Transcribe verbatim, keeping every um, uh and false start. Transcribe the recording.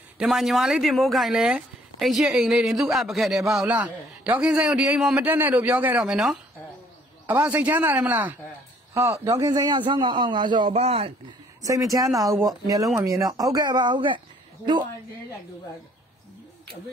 ဒီမှာညီမလေးတင်မိုးခိုင်လဲအိမ်ရှိအိမ်လေးတင်သူ့အပ်ပခက်တယ်ဘာဟုတ်လား။ဒေါခင်စိန်ကိုဒီအိမ်ပေါ်မတက်နဲ့လို့ပြောခဲ့တော့မယ်နော်။အဘစိတ်ချမ်းသာတယ်မလား။ဟုတ်ဒေါခင်စိန်ကဆောင်းကောင်အောင်ငါဆိုတော့အဘစိတ်မချမ်းသာဘူးပေါ့မျက်လုံးမမြင်တော့ဟုတ်ကဲ့အဘဟုတ်ကဲ့သူ။